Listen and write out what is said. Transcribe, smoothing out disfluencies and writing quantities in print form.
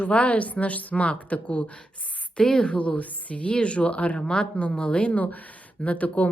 Відчуваєш наш смак, таку стиглу, свіжу, ароматну малину на такому.